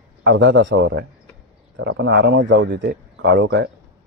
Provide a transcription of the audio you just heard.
अर्धा तासावर आहे, तर आपण आरामात जाऊ तिथे. काळोख आहे.